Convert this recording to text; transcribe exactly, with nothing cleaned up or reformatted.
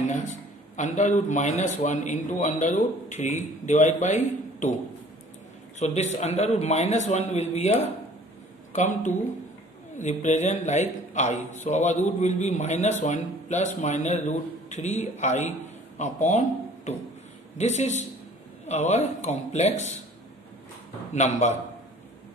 Minus under root minus one into under root three divided by two. So this under root minus one will be a come to represent like I. So our root will be minus one plus minus root three i upon two. This is our complex number.